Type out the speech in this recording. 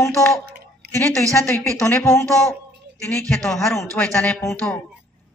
Ongthou, tini toisa toipeh tongnai pho ongthou, tini kheto harong chuai chánai pho ongthou.